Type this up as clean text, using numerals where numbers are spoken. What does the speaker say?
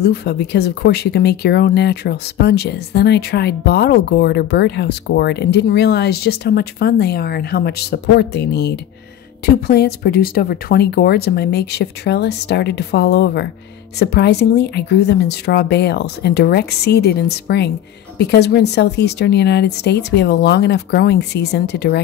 Luffa because of course you can make your own natural sponges. Then I tried bottle gourd or birdhouse gourd and didn't realize just how much fun they are and how much support they need. Two plants produced over 20 gourds and my makeshift trellis started to fall over. Surprisingly, I grew them in straw bales and direct seeded in spring. Because we're in southeastern United States, we have a long enough growing season to direct